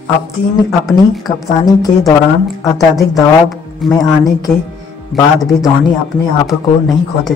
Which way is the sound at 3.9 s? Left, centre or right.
Centre.